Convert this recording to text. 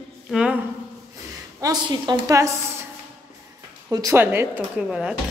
Ah. Ensuite, on passe aux toilettes. Donc voilà.